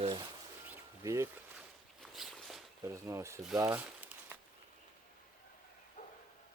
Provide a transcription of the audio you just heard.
В бік. Тепер знову сюди.